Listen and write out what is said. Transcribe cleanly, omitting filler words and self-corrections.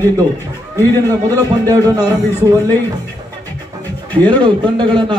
ಈ ದಿನದ ಮೊದಲ ಪಂದ್ಯಾಟವನ್ನು ಆರಂಭಿಸುವಲ್ಲಿ ಎರಡು ತಂಡಗಳನ್ನು.